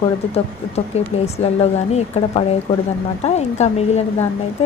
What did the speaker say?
తొక్కే ప్లేస్లలో కానీ ఎక్కడ పడేయకూడదు అనమాట. ఇంకా మిగిలిన దాన్ని అయితే.